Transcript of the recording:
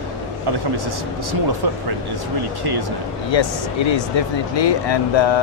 Other companies, this smaller footprint is really key, isn't it? Yes, it is definitely. And